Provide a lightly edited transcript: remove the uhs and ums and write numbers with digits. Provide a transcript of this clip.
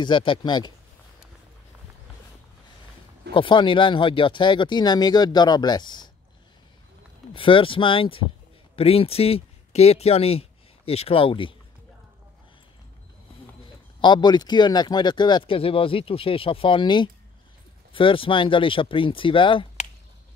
Nézzetek meg! Akkor Fanni lenhagyja a ceigot, innen még 5 darab lesz. First Mind, Princi, Két Jani és Claudi. Abból itt kijönnek majd a következőbe az Itus és a Fanni, First Mind-dal és a Princivel.